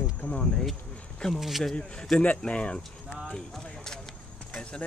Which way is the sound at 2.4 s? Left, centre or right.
Left.